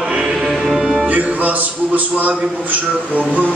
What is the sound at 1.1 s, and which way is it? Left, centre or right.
Speech, right.